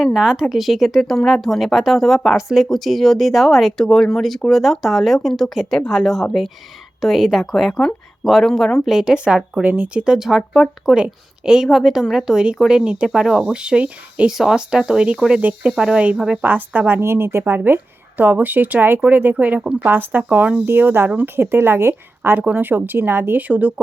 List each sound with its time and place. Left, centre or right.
0.0 s speech: centre
16.4 s a woman's voice: right